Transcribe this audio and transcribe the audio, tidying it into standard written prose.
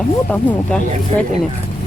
หูตาหูจ้ะควายตัวนี้